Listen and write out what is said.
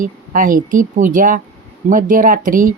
आहे. ती पूजा मध्यरात्री.